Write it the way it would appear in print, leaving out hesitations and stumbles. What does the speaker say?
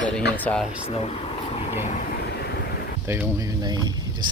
Rin yan sa snow. Skiing. Tayo ngayon ay.